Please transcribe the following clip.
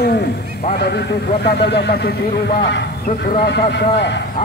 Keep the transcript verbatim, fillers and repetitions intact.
Pada itu buat Anda yang masih di rumah, segera saja.